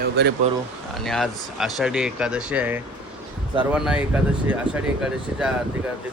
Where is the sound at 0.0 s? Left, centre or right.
Right.